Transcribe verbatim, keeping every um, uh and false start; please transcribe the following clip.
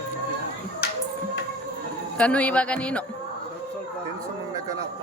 ಕಣ್ಣು, ಇವಾಗ ನೀನು. ತಿನ್ಸು.